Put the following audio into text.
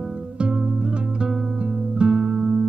(no speech)